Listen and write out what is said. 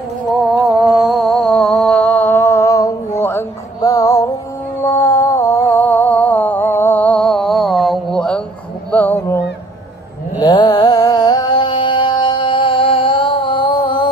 Allahu Akbar, Allahu Akbar. La.